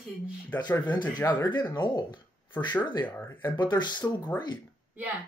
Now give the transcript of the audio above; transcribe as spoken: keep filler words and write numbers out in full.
That's right, vintage. Yeah, they're getting old. For sure they are. And but they're still great. Yeah.